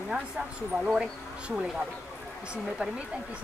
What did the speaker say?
Enseñanza, sus valores, su legado. Y si me permiten, quisiera